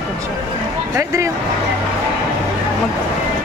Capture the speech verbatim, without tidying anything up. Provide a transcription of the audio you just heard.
Dali, dali. Mag